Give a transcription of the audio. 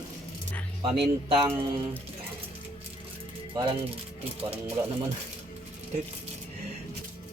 Pamintang parang wala naman.